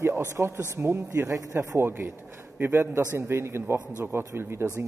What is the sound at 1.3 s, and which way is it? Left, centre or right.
Speech, right.